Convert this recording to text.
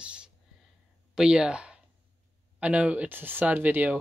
But yeah, I know it's a sad video.